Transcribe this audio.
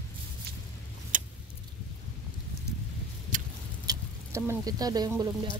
Teman kita ada yang belum di.